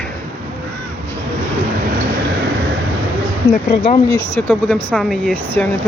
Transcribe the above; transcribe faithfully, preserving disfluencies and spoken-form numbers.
Не продам листя, то будемо самі їсти, а не.